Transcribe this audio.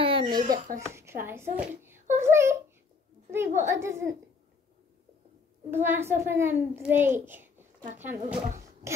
I made it first try, so hopefully the water doesn't blast off and then break my camera.